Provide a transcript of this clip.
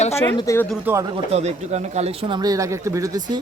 Collection নিতে গেলে দ্রুত অর্ডার করতে হবে একটু, কারণ কালেকশন আমরা এর আগে একটা ভিডিও দিয়েছি।